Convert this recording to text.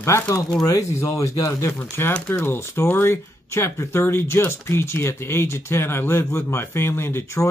Back Uncle Ray's, he's always got a different chapter, a little story. Chapter 30, Just Peachy. At the age of 10, I lived with my family in Detroit.